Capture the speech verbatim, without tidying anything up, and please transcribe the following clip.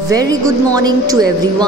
Very good morning to everyone.